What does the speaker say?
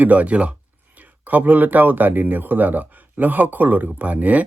ဒီးက့လီၤ. ခီဖျိလၢတၢ်အိၣ်သးဒ်န့ၣ်အဃိသတးဒီး လၢဟီၣ်ခိၣ်လိၤတကပၤန့ၣ်